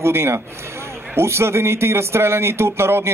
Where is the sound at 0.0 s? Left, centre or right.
Right.